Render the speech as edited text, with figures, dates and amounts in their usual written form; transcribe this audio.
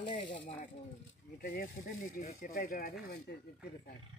ఇక మనకు ఇట్లా చేసుకుంటే నీకు ఇది సెట్ అవుతుంది అని మంచిగా చెప్పారు సార్.